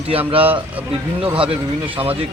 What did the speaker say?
আমরা বিভিন্নভাবে বিভিন্ন সামাজিক।